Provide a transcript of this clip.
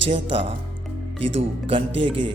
చేತ ಇದು ಗಂಟೆಗೆ.